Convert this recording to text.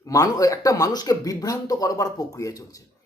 একটা মানুষকে বিভ্রান্ত করবার প্রক্রিয়া চলছে।